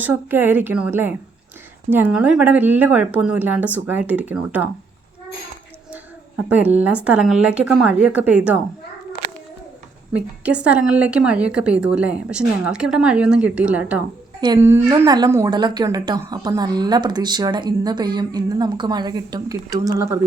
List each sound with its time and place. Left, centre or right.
0.0 s a woman's voice: centre
5.9 s a woman's voice: centre
10.4 s a woman's voice: centre